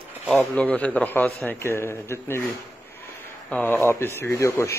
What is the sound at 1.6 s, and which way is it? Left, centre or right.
Speech, left.